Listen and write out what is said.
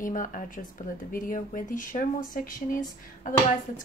Email address below the video where the show more section is. Otherwise, let's